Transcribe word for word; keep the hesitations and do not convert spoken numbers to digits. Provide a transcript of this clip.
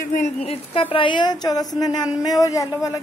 इसका प्राइस है चौदह सौ निन्यानवे और येलो वाला।